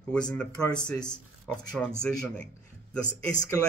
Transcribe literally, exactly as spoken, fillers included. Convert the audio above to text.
who was in the process of transitioning. This escalated.